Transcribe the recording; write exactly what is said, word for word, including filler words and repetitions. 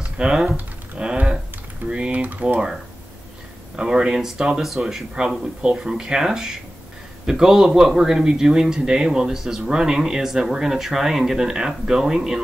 At Core. I've already installed this, so it should probably pull from cache. The goal of what we're going to be doing today while this is running is that we're going to try and get an app going in